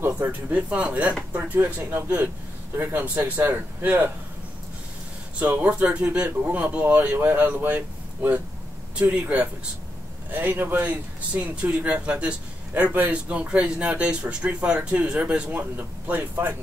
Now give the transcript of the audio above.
Go 32-bit finally. That 32X ain't no good. So here comes Sega Saturn. Yeah. So we're 32-bit, but we're gonna blow all you out of the way with 2D graphics. Ain't nobody seen 2D graphics like this. Everybody's going crazy nowadays for Street Fighter 2s. Everybody's wanting to play fighting.